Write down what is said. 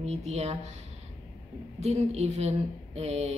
Media didn't even